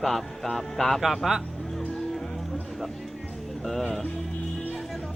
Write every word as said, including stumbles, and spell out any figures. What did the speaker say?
กราบกราบกราบ กราบพระ เออ